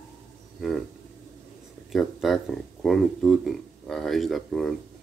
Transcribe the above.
Isso aqui ataca, come tudo, a raiz da planta.